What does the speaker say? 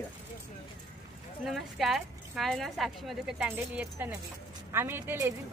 नमस्कार, माझं नाव साक्षी मधुकर तांडेल, इयत्ता नववी. आम्ही येथे लेझिम.